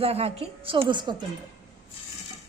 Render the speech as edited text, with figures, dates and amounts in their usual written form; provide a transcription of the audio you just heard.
ಹಾಕಿ ಸೋದಿಸ್ಕೊತೀನಿ ರೀ.